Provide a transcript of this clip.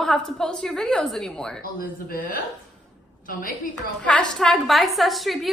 Have to post your videos anymore. Elizabeth, don't make me throw. Hashtag buy Cestri Beauty.